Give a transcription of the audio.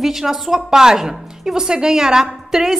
Na sua página e você ganhará 3